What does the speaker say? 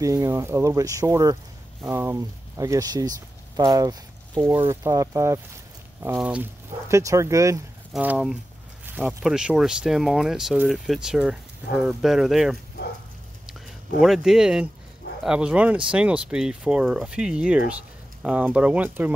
Being a little bit shorter, I guess she's 5'4", 5'5". Fits her good. I put a shorter stem on it so that it fits her better there. But what I did, I was running at single speed for a few years, but I went through